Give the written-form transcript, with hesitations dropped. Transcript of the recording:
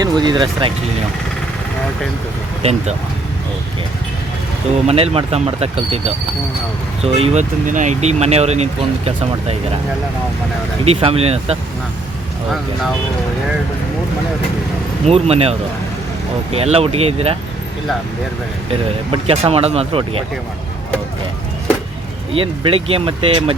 ಏನು ಓದಿದ್ರ sir actually ನೀವು? ನಾವು 10th. 10th, okay. So ಮನೇಲಿ ಮಾಡ್ತಾ ಮಾಡ್ತಾ ಕಲ್ತಿದ್ದು. ಹ್ಞೂ, ಹೌದು. ಸೊ ಇವತ್ತಿನ ದಿನ ಇಡೀ ಮನೆಯವರೇ ನಿಂತ್ಕೊಂಡು ಕೆಲಸ ಮಾಡ್ತಾ ಇದ್ದೀರಾ? ಎಲ್ಲ ನಾವು ಮನೆಯವರೇ. ಇಡೀ ಫ್ಯಾಮಿಲಿನ ಸರ್? ಹಾಂ. ನಾವು ಎರಡು ಮೂರು ಮನೆಯವರು ಇದ್ದೀವಿ ನಾವು. ಮೂರು ಮನೆಯವರು, ಓಕೆ. ಎಲ್ಲ ಒಟ್ಟಿಗೆ ಇದ್ದೀರಾ? ಇಲ್ಲ, ಬೇರೆ ಬೇರೆ. ಬೇರೆ ಬೇರೆ, ಬಟ್ ಕೆಲಸ ಮಾಡೋದು ಮಾತ್ರ ಒಟ್ಟಿಗೆ. ಒಟ್ಟಿಗೆ ಮಾಡ್ತೀವಿ. ಓಕೆ. ಏನು ಬೆಳಗ್ಗೆ ಮತ್ತು.